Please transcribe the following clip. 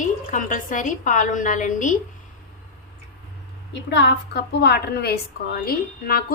Compulsory పాలు ఉండాలండి. ఇప్పుడు హాఫ్ కప్పు వాటర్ని వేసుకోవాలి. నాకు.